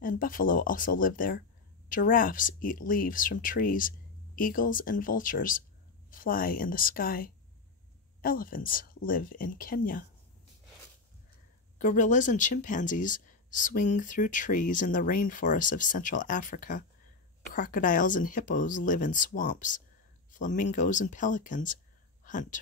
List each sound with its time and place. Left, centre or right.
0.0 s speech: left
11.8 s speech: left